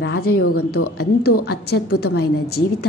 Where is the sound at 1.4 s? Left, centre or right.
Left.